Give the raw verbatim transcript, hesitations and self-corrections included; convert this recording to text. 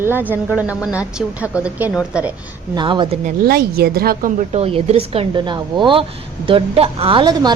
ಎಲ್ಲ ಜನಗಳು ನಮ್ಮನ್ನು ಚಿವುಟ್ ಹಾಕೋದಕ್ಕೆ ನೋಡ್ತಾರೆ. ನಾವು ಅದನ್ನೆಲ್ಲ ಎದುರು ಹಾಕೊಂಡ್ಬಿಟ್ಟು, ಎದುರಿಸ್ಕೊಂಡು ನಾವು ದೊಡ್ಡ ಆಲದ ಮರ.